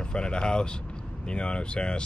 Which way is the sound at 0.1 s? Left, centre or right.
Left.